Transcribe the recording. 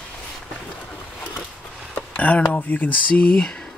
I don't know if you can see.